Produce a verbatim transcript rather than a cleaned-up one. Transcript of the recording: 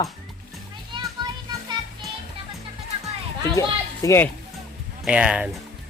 Pwede ako yung number eight. Dapat naman ako eh. Sige. Sige. Ayan.